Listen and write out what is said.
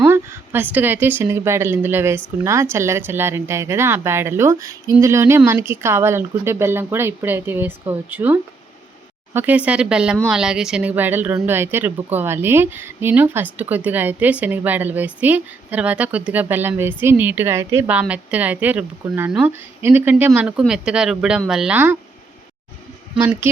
ఫస్ట్గా అయితే శనగబేడలు ఇందులో వేసుకున్న, చల్లగా చల్లారింటాయి కదా ఆ బేడలు. ఇందులోనే మనకి కావాలనుకుంటే బెల్లం కూడా ఇప్పుడైతే వేసుకోవచ్చు. ఒకేసారి బెల్లము అలాగే శనగబేడలు రెండు అయితే రుబ్బుకోవాలి. నేను ఫస్ట్ కొద్దిగా అయితే శనగబేడలు వేసి తర్వాత కొద్దిగా బెల్లం వేసి నీట్గా అయితే బాగా మెత్తగా అయితే రుబ్బుకున్నాను. ఎందుకంటే మనకు మెత్తగా రుబ్బడం వల్ల మనకి.